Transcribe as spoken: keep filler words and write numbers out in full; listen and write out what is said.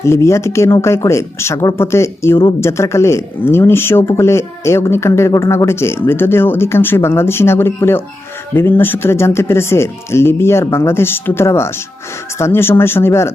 Libya থেকে নৌকায় করে সাগরপথে ইউরোপ যাত্রাকালে তিউনিসীয় উপকূলে এ অগ্নিকাণ্ডের ঘটনা ঘটেছে। মৃতদেহ অধিকাংশই বাংলাদেশি নাগরিক বলে বিভিন্ন সূত্রে জানতে পেরেছে লিবিয়ার বাংলাদেশ দূতাবাস। স্থানীয় সময় শনিবার।